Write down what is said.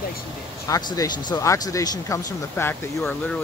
Oxidation. So oxidation comes from the fact that you are literally